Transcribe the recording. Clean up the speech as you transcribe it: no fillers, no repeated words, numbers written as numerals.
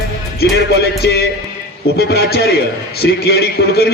Junior कॉलेजचे उपप्राचार्य Shri KD Kulkarni.